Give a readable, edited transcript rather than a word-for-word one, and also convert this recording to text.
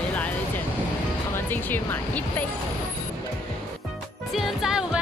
来了一间，我们进去买一杯。现在我们。